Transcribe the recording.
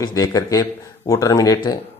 दे करके वो टर्मिनेट।